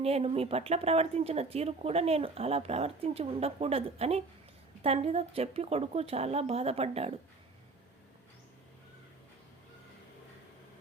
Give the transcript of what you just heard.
నేను మీ పట్ల ప్రవర్తించిన తీరు కూడా నేను అలా ప్రవర్తించి ఉండకూడదు అని తండ్రితో చెప్పి కొడుకు చాలా బాధపడ్డాడు.